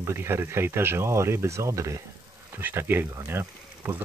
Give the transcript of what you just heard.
Byli hejterzy, o, ryby z Odry. Coś takiego, nie?